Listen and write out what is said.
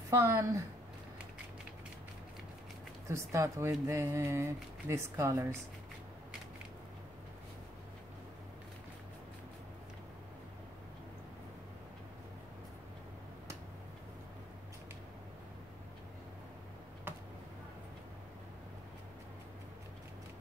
Fun to start with these colors.